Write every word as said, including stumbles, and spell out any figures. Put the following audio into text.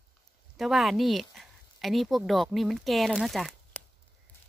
แต่ว่านี่ อันนี้พวกดอกนี่มันแก่แล้วเนาะจ้ะ